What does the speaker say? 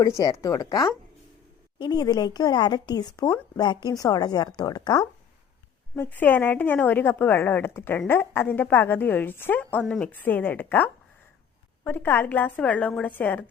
കൂടി ചേർത്ത് കൊടുക്കാം. ഇനി ഇതിലേക്ക് ഒരു അര teaspoon baking soda ചേർത്ത് കൊടുക്കാം. മിക്സ് ചെയ്യാനായിട്ട് ഞാൻ 1 കപ്പ് വെള്ളം എടുത്തിട്ടുണ്ട്. അതിന്റെ പകുതി ഒഴിച്ച് ഒന്ന് മിക്സ് ചെയ്തെടുക്കാം. ഒരു 1/4 ഗ്ലാസ് വെള്ളവും കൂടെ ചേർത്ത്.